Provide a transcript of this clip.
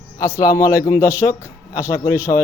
আসসালামু আলাইকুম দর্শক, আশা করি সবাই।